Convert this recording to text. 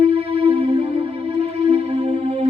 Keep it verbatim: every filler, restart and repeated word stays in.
(no speech)